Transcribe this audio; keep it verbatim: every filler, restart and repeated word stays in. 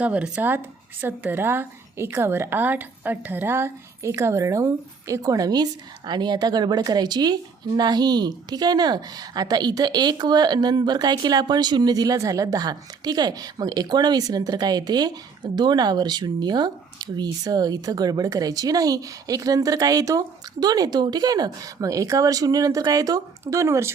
एकावर सात सतरा, एकावर आठ अठरा, एकावर नऊ एकोणावीस. आणि आता गडबड करायची नाही, ठीक आहे ना. आता इथं एक व नंबर काय केला आपण? शून्य दिला, झाला दहा. ठीक आहे. मग एकोणावीस नंतर काय येते? दोनावर शून्य वीस. इथं गडबड करायची नाही. एक नंतर काय येतो? दोन येतो. ठीक आहे ना. मग एकावर शून्य नंतर काय येतो? दोनवर.